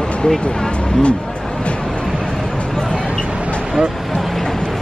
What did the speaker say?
Beter.